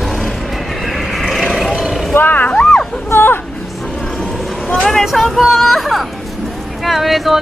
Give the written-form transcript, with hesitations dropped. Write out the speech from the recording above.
哇！哦，我妹妹超过，你看妹妹多。